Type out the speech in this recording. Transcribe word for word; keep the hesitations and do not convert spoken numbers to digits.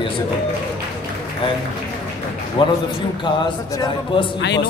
Years ago. And one of the few cars that I personally I know.